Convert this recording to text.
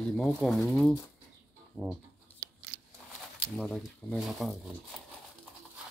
Limão comum, ó. Vou mandar aqui fica melhor pra ver.